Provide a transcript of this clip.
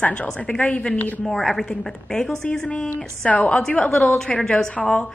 Essentials. I think I even need more everything but the bagel seasoning. So I'll do a little Trader Joe's haul.